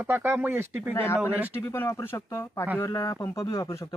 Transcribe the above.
का मग STP? नाही, आपण STP पण वापरू शकतो, पाठीवरला पंप बी वापरू शकतो.